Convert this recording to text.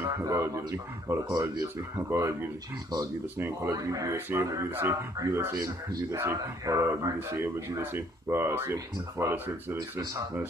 Jesus, call Jesus, call Jesus, name, call Jesus, save, Jesus, save, Jesus, save, Jesus, save, call Jesus, save, Jesus, save, God, save, Father, save, save, save.